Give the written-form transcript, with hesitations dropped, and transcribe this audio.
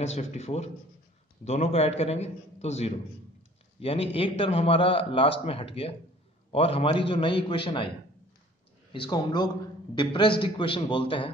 -54, दोनों को ऐड करेंगे तो 0, यानी एक टर्म हमारा लास्ट में हट गया और हमारी जो नई इक्वेशन आई इसको हम लोग डिप्रेस्ड इक्वेशन बोलते हैं।